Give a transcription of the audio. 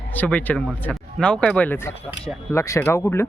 शुभेच्छा तुम्हाला सर. नाव काय बैलाचं? लक्ष. गाव कुठलं?